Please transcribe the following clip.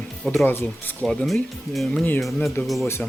Одразу складений. Мені його не довелося.